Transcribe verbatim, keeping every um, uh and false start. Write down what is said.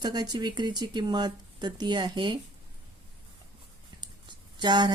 पुस्तकाची विक्रीची किंमत, तर ती आहे चार.